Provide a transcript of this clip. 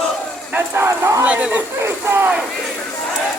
নেতা নয়, নীতি চাই।